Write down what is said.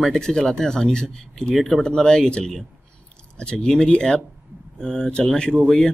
Automatic से चलाते हैं आसानी से। क्रिएट का बटन दबाया, ये चल गया। अच्छा, ये मेरी ऐप चलना शुरू हो गई है।